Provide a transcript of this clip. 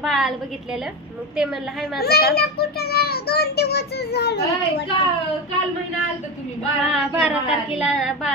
बाळाला बघितलेलं, मग ते म्हणलं हाय माझं काम. महिना कुठं झालं? 2 दिवस झालं. काल महिना आलता तुम्ही. हा, 12 तारखेला.